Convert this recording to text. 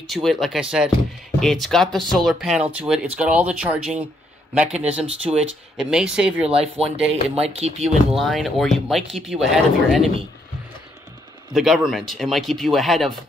To it. Like I said, it's got the solar panel to it. It's got all the charging mechanisms to it. It may save your life one day. It might keep you in line, or you might keep you ahead of your enemy, the government. It might keep you ahead of